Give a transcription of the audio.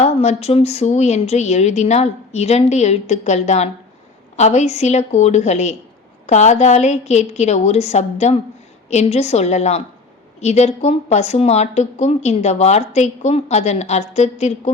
மற்றும் சு என்று எழுதினால் இரண்டு எழுத்துக்கள்தான். அவை சில கோடுகளே. காதாலே கேட்கிற ஒரு சப்தம் என்று சொல்லலாம். இதற்கும் பசுமாட்டுக்கும் இந்த வார்த்தைக்கும் அதன் அர்த்தத்திற்கும்.